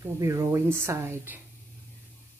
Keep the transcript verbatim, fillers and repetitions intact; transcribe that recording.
It will be raw inside.